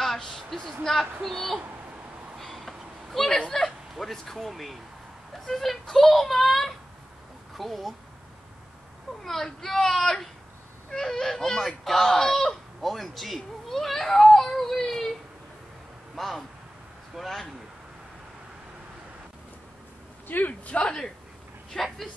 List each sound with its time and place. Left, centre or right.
0.0 s a sound: centre
1.2 s speech: centre
2.4 s a sound: centre
3.4 s speech: centre
9.2 s speech: centre
16.2 s speech: centre
20.2 s speech: left
20.6 s speech: left
21.7 s speech: centre